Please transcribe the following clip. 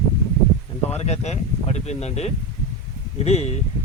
ఇంతవరకు అయితే పడిపోయిందండి. ఇది.